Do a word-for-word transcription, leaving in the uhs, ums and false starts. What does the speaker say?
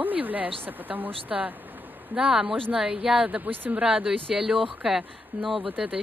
Являешься, потому что, да, можно, я, допустим, радуюсь, я легкая, но вот это.